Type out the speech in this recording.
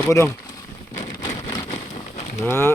Po dong. Na.